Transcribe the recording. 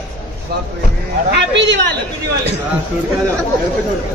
Happy Diwali.